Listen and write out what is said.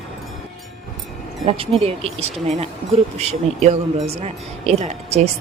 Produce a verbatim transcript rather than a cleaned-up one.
లక్ష్మీదేవికి ఇష్టమైన గురు పుష్యమి యోగం రోజున ఇలా చేస్తే.